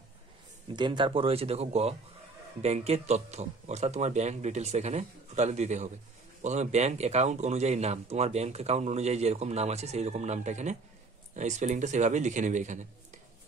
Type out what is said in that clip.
দেন তারপর রয়েছে দেখো গ, ব্যাংকের তথ্য, অর্থাৎ তোমার ব্যাংক ডিটেলস এখানে টোটালি দিতে হবে। প্রথমে ব্যাংক অ্যাকাউন্ট অনুযায়ী নাম, তোমার ব্যাংক অ্যাকাউন্ট অনুযায়ী যেরকম নাম আছে সেই রকম নামটা এখানে স্পেলিংটা সেভাবেই লিখে নেবে এখানে।